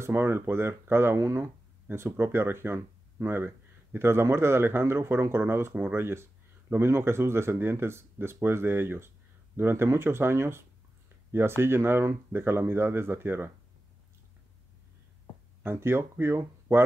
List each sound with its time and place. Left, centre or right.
0.0 s speech: right
15.6 s speech: right